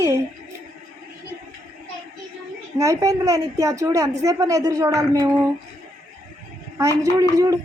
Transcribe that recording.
ఇంక అయిపోయిందిలే నిత్య, చూడు ఎంతసేపు అని ఎదురు చూడాలి మేము. ఆయన చూడు, ఇటు చూడు.